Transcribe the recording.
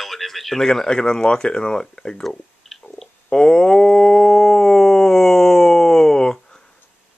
And I can unlock it, and then like I go, oh.